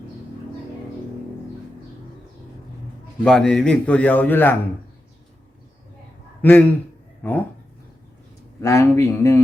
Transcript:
บาดนี้วิ่งตัวเดียวอยู่ล่าง 1 เนาะ ล่างวิ่ง